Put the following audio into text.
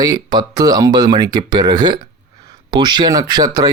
10:50 மணிக்கு பிறகு புஷ்ய நட்சத்திர.